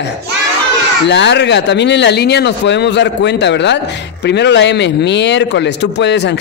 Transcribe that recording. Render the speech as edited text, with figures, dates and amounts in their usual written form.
Larga. También en la línea nos podemos dar cuenta, ¿verdad? Primero la M, miércoles. Tú puedes, Ángel.